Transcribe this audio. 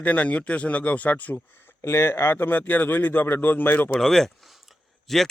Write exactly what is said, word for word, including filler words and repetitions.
માટેના ન્યુટ્રિશન અગાઉ છાંટશું. એટલે આ તમે અત્યારે જોઈ લીધું, આપણે ડોઝ માર્યો, પણ હવે જે.